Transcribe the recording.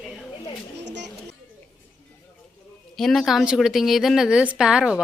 என்ன காமிச்சு கொடுத்தீங்க? இது என்னது? ஸ்பேரோவா?